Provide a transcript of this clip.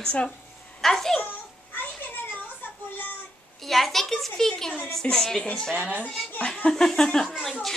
So? I think. Yeah, I think he's speaking Spanish. He's speaking Spanish. Like.